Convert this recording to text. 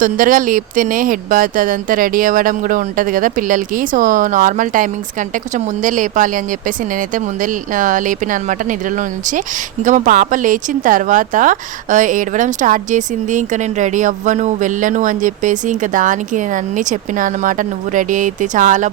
తొందరగా లేపితేనే head bath అదంతా ready అవ్వడం కూడా ఉంటుంది కదా పిల్లలకి. So normal timings కంటే కొంచెం ముందే లేపాలి అని చెప్పేసి నేనైతే ముందే లేపిన అనమాట నిద్రలో నుంచి. ఇంకా మా పాప లేచిన తర్వాత ఏడవడం స్టార్ట్ చేసింది. ఇంకా నేను రెడీ అవ్వను, వెళ్ళను అని చెప్పేసి ఇంకా దానికి నేను అన్నీ చెప్పిన అనమాట. నువ్వు రెడీ అయితే చాలా.